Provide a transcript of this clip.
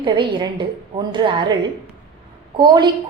இரண்டு. ஒன்று அருள். கோழி.